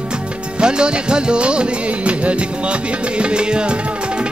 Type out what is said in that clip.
خلوني خلوني هذيك ma vie privée.